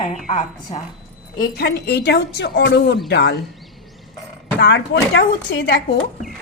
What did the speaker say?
আচ্ছা, এখানে এটা হচ্ছে অড়হর ডাল। তারপর এটা হচ্ছে দেখো।